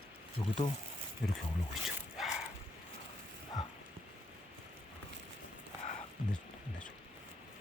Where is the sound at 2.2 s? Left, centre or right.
Centre.